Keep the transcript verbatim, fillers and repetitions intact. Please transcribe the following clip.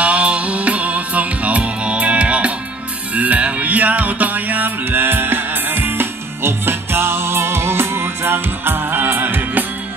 ส่งเขาหอ แล้วยาวต่อยามแล้ว อกแฟนเก่า จังอาย